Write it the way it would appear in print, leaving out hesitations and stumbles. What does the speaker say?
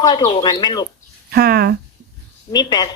ค่อยถูกกันแม่ลูก ค่ะ มี8